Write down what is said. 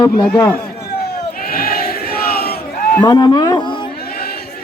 నగ మనము.